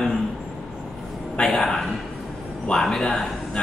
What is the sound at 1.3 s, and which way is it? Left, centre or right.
A man's voice, centre.